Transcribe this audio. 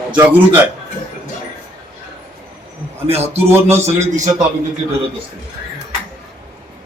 जागरूक आहे आणि हतूरवरनं सगळी दिशा तालुक्यातली ठरत असते.